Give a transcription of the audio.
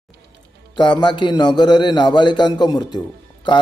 କାମାକ୍ଷୀ ନଗରରେ ନାବାଳିକାଙ୍କ ମୃତ୍ୟୁ।